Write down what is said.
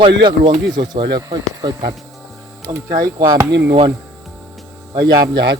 ค่อยเลือกรวงที่สวยๆแล้วค่อยตัด ต้องใช้ความนิ่มนวล พยายามอย่าให้